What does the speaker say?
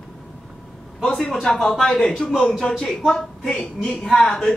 Vâng, xin một tràng pháo tay để chúc mừng cho chị Khuất Thị Nhị Hà tới.